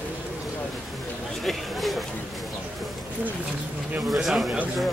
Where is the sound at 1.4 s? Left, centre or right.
Centre.